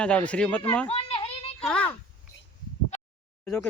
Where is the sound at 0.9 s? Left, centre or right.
Centre.